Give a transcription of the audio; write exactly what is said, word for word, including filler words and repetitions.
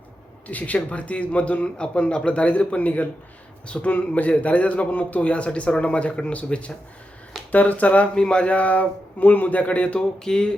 शिक्षक भरतीमधून आपण आपलं दारिद्र्य पण निघेल सुटून, म्हणजे दारिद्र्यातून आपण मुक्त होऊ, यासाठी सर्वांना माझ्याकडनं शुभेच्छा. तर चला, मी माझ्या मूळ मुद्द्याकडे येतो की.